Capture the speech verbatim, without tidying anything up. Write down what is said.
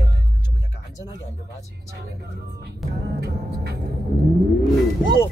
좀 약간 안전하게 하려고 하지, 최대한. 우와.